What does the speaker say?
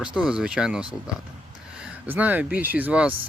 Простого звичайного солдата. Знаю, більшість з вас.